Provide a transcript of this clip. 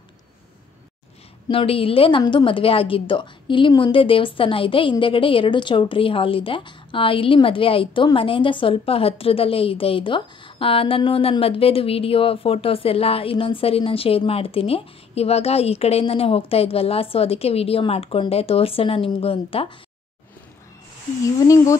ನೋಡಿ, ಇಲ್ಲೇ ನಮ್ಮದು ಮದುವೆ ಆಗಿದ್ದು. ಇಲ್ಲಿ ಮುಂದೆ ದೇವಸ್ಥಾನ ಇದೆ, ಹಿಂದೆಗಡೆ 2 ಚೌಟ್ರಿ ಹಾಲ್ ಇದೆ. ಇಲ್ಲಿ ಮದುವೆ ಆಯಿತು. ಮನೆಯಿಂದ ಸ್ವಲ್ಪ ಹತ್ತಿರದಲ್ಲೇ ಇದೆ ಇದು. ನಾನು ನನ್ನ ಮದುವೆದು ವೀಡಿಯೋ ಫೋಟೋಸ್ ಎಲ್ಲ ಇನ್ನೊಂದು ಸರಿ ನಾನು ಶೇರ್ ಮಾಡ್ತೀನಿ. ಇವಾಗ ಈ ಕಡೆಯಿಂದನೇ ಹೋಗ್ತಾ ಇದ್ವಲ್ಲ, ಸೊ ಅದಕ್ಕೆ ವಿಡಿಯೋ ಮಾಡಿಕೊಂಡೆ, ತೋರಿಸೋಣ ನಿಮಗೂ ಅಂತ. ಈವ್ನಿಂಗು.